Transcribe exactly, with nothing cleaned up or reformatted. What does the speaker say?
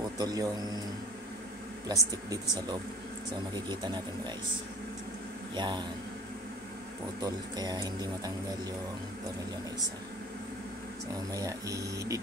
Putol yung plastic dito sa loob. So makikita natin guys. Yan. Putol, kaya hindi matanggal yung tornilyo na isa. So mamaya i-